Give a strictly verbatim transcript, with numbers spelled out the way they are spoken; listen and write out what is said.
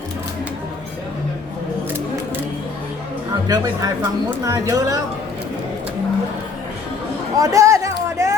เอาเธอไปถ่ายฝั่งมดมาเยอะแล้ว ออเดอร์นะออเดอร์